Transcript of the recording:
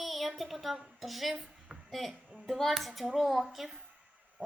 Я типу там прожив 20 років.